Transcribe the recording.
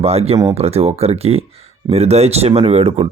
భాగ్యము ప్రతి ఒక్కరికి మీరు దయచేయమని వేడుకుంటున్నాను.